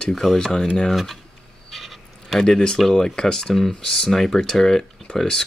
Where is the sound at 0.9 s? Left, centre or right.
Centre.